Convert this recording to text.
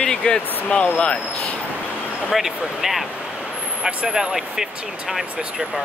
Pretty good small lunch. I'm ready for a nap. I've said that like 15 times this trip.